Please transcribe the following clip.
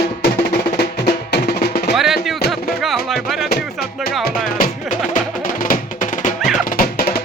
बऱ्याच दिवसात गावलाय, बऱ्याच दिवसात गावलाय आज.